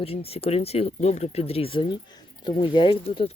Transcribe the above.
Корінці добре підрізані, тому я їх додатково.